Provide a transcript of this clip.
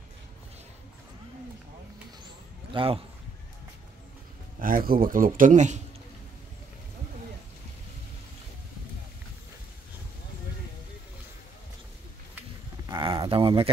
Đâu? Khu vực luộc trứng này. Trong mấy cái.